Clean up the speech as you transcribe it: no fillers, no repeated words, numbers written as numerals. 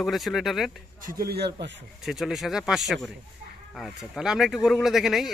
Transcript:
করেছিল এটা রেট? 46,500। 46,500 করে। আচ্ছা, তাহলে আমরা একটু গরুগুলো দেখে নেই।